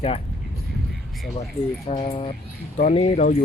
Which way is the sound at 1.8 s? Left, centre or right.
Left.